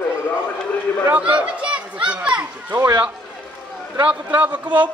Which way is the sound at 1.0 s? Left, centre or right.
Centre.